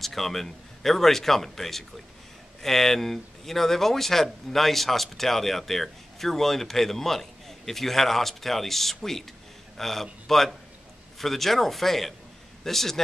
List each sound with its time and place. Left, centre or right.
0.0 s a man's voice: centre